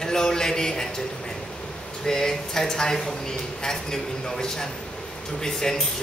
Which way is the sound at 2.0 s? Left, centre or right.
Centre.